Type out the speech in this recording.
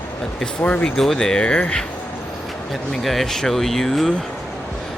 But before we go there, let me guys show you.